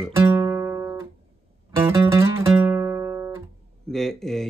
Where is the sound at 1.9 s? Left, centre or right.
Centre.